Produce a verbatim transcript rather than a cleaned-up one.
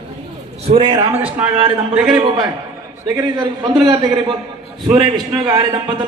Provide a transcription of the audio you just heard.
సూర్య రామకృష్ణ గారి దంపతులు. దగ్గరికి పోపాయ్, దగ్గరికి జరుగు, పంతులు గారి దగ్గరికి పో. సూర్య విష్ణు గారి దంపతులు.